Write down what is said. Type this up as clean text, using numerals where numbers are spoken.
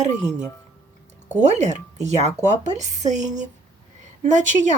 Мандаринів. Колір, як у апельсинів, наче.